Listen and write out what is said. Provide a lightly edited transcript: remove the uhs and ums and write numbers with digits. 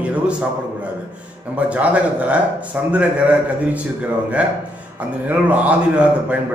இரவு சாப்பிடக்கூடாது. நம்ம ஜாதகத்தில் சந்திர கிரக கதிர்வீச்சு இருக்கிறவங்க அந்த நிலவில் ஆதி நிலத்தை பயன்படுத்தி.